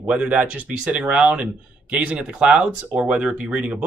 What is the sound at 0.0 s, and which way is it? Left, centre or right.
Speech, right.